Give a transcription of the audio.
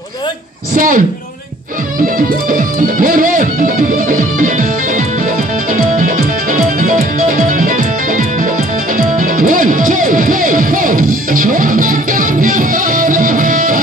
Sound. 1 1 2 3 4.